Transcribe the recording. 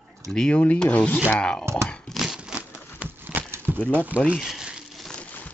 Leo Leo style. Good luck, buddy.